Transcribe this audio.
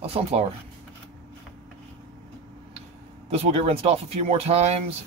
A sunflower. This will get rinsed off a few more times.